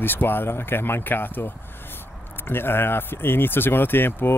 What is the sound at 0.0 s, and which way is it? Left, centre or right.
Speech, left.